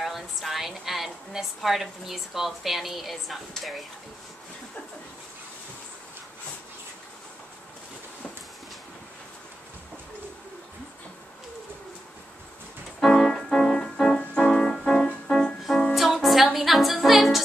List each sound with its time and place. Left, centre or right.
0.0 s a woman's voice: centre
13.0 s keyboard: centre
15.9 s music: centre